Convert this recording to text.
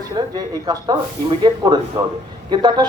যে এই কাজটা ইমিডিয়েট করে দিতে হবে, কিন্তু একটা।